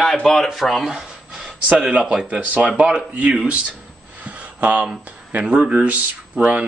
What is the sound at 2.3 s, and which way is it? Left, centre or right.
Speech, right.